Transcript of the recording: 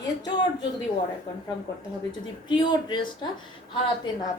চট জলদি order confirm করতে হবে যদি প্রিয় ড্রেসটা হারাতে না।